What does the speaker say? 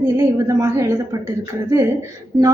இவ்விதமாக எழுதப்பட்டிருக்கிறது.